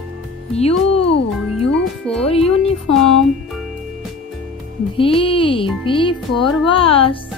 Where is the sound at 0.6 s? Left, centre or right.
Centre.